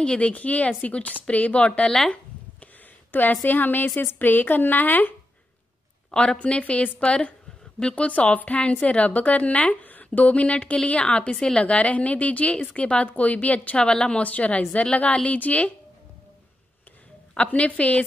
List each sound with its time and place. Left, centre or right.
0.0 s speech: left
0.3 s a woman's voice: left
1.9 s speech: centre
3.1 s a woman's voice: left
6.1 s a woman's voice: left
17.3 s a woman's voice: left